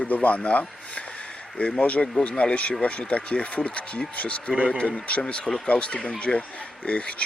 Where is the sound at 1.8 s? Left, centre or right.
Left.